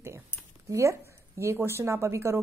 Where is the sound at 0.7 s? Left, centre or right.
Right.